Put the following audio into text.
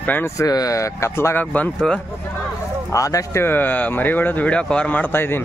Friends, ಕತ್ಲಾಗಕ್ಕೆ ಬಂತು. ಆದಷ್ಟು ಮರಿಗಳದ್ದು video cover ಮಾಡ್ತಾ ಇದ್ದೀನಿ.